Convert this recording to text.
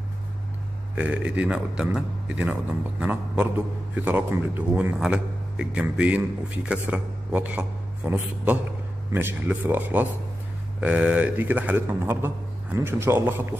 ايدينا قدامنا، ايدينا قدام بطننا، برضو في تراكم للدهون على الجنبين وفي كسرة واضحة في نص الظهر. ماشي، هنلف بقى خلاص. دي كده حالتنا النهارده. هنمشي ان شاء الله خطوة.